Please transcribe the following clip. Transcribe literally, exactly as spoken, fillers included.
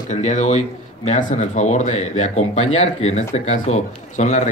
Que el día de hoy me hacen el favor de, de acompañar, que en este caso son las